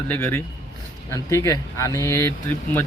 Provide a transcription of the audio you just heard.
घरी आणि ठीक आहे. आणि ट्रिप.